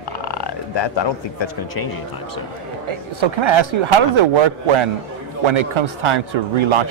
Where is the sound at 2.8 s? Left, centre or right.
Right.